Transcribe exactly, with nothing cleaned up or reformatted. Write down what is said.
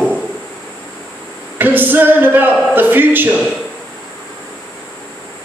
Concern about the future.